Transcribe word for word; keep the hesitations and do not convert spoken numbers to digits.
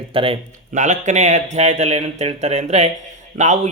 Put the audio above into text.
ಹೇಳ್ತಾರೆ. ನಾಲ್ಕನೇ ಅಧ್ಯಾಯದಲ್ಲಿ ಏನಂತ ಹೇಳ್ತಾರೆ ಅಂದರೆ, ನಾವು.